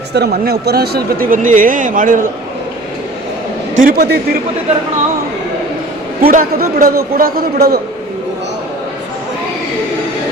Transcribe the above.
ಥರ ಮೊನ್ನೆ ಉಪರಾಷ್ಟ್ರಪತಿ ಬಂದು ಮಾಡಿರೋದು. ತಿರುಪತಿ ತಿರುಪತಿ ಥರ ಕಣ. ಕೂಡಾಕೋದು ಬಿಡೋದು, ಕೂಡಾಕೋದು ಬಿಡೋದು.